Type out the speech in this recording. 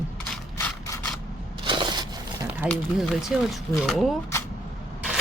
자, 다육이 흙을 채워주고요.